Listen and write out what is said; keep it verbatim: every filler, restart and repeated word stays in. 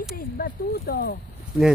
Sei sbattuto. Niente.